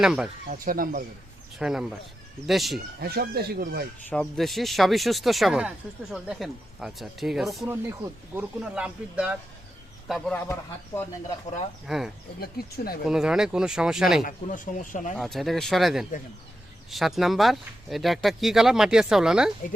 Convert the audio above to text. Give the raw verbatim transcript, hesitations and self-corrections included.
Number. হ্যাঁ, ছয় number গরু। ছয় নাম্বার, দেশি? হ্যাঁ, সব দেশি গরু ভাই। সব দেশি, সবই সুস্থ সবল। হ্যাঁ, সুস্থ সবল। দেখেন। আচ্ছা, ঠিক আছে। গরু কোনো নিখুঁত গরু, কোনো লাম্পির দাগ, তারপর আবার হাত পা ন্যাংরা খোরা, হ্যাঁ এগুলো কিচ্ছু নাই ভাই। কোনো ধরনের কোনো সমস্যা নেই? না, কোনো সমস্যা নাই। আচ্ছা, এটাকে সরাই দেন। দেখেন। সাত নাম্বার, এটা একটা কি কালার? মাটিয়া চাওলা না?